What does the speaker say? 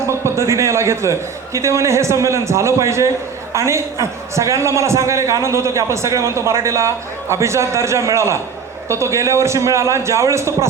पद्धतीने याला घेतलं की ते म्हणे हे संमेलन झालं पाहिजे. आणि सगळ्यांना मला सांगायला एक आनंद होतो की आपण सगळे म्हणतो मराठीला अभिजात दर्जा मिळाला, तर तो गेल्या वर्षी मिळाला. ज्यावेळेस तो